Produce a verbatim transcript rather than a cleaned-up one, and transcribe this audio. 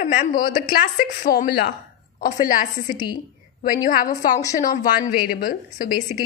Remember the classic formula of elasticity when you have a function of one variable. So basically